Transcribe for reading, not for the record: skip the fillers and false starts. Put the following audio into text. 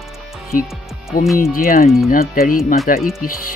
引っ込み思案になったり、また意気